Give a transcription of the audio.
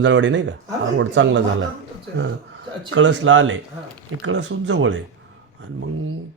जळवाडी नाही का, हा रोड चांगला झाला. हां, कळसला आले की कळसहून जवळ आहे आणि मग.